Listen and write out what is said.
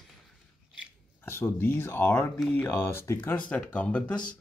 So these are the stickers that come with this.